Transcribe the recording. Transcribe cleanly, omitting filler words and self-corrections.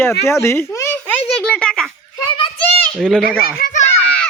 টিয়া দি। এই যেগুলো টাকা। এগুলো টাকা।